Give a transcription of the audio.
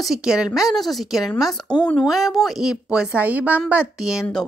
Si quieren menos o si quieren más, un huevo y pues ahí van batiendo.